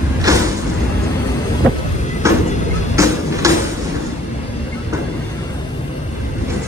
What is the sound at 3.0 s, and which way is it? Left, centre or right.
Music, centre.